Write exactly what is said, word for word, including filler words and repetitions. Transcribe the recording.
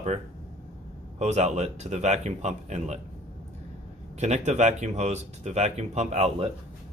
Hose outlet to the vacuum pump inlet. Connect the vacuum hose to the vacuum pump outlet.